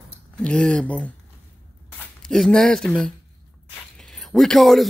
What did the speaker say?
Yeah, bro. It's nasty, man. We call this